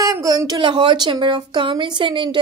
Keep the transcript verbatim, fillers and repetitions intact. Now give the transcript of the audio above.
I am going to Lahore Chamber of Commerce and Industry.